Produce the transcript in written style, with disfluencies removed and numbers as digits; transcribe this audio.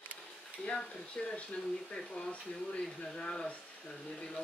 Ja, predvčerajšnjem nekaj po 8. uri, na žalost, je bilo.